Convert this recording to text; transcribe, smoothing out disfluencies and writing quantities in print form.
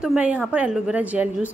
तो मैं यहाँ पर aloe vera gel use